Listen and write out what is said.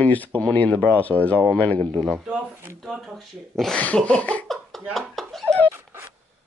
Used to put money in the bra, so is that what men are gonna do now? Don't talk shit. Yeah?